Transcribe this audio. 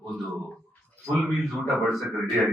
ಒಂದು full meals ಊಟ ಬಡ್ಸಕ್ಕೆ ready.